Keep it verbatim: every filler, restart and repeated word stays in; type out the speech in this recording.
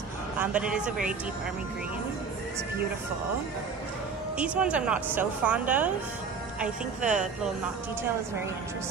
Um, but it is a very deep army green. It's beautiful. These ones I'm not so fond of. I think the little knot detail is very interesting.